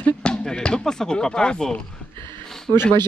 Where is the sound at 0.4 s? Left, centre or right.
Left.